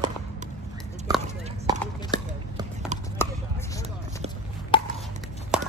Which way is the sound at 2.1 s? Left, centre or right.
Centre.